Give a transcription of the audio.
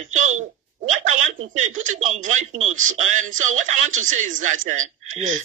So what I want to say, put it on voice notes. So what I want to say is that Yes.